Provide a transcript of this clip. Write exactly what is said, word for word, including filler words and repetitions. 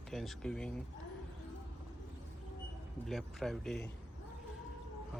Thanksgiving, Black Friday.